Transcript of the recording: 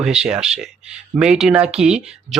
ভেসে আসে। মেয়েটি নাকি।